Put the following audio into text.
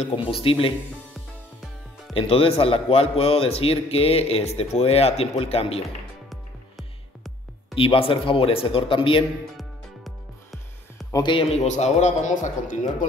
El combustible. Entonces, a la cual puedo decir que fue a tiempo el cambio y va a ser favorecedor también. Ok, amigos, ahora vamos a continuar con